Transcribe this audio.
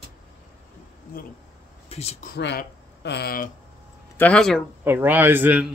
Little piece of crap. That has a Ryzen.